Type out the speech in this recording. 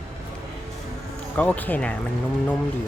ก็โอเคนะ มันนุ่มๆดี